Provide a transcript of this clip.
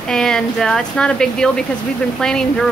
And it's not a big deal because we've been planning to